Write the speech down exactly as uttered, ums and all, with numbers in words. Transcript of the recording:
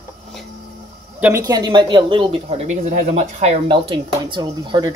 Gummy candy might be a little bit harder because it has a much higher melting point, so it'll be harder.